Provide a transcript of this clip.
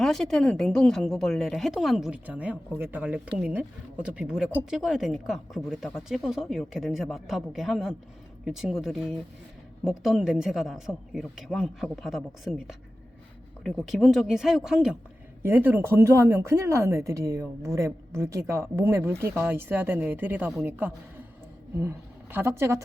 하실 때는 냉동 장구벌레를 해동한 물 있잖아요. 거기에다가 렉토민을 어차피 물에 콕 찍어야 되니까 그 물에다가 찍어서 이렇게 냄새 맡아보게 하면 이 친구들이 먹던 냄새가 나서 이렇게 왕 하고 받아 먹습니다. 그리고 기본적인 사육 환경. 얘네들은 건조하면 큰일 나는 애들이에요. 몸에 물기가 있어야 되는 애들이다 보니까 바닥재 같은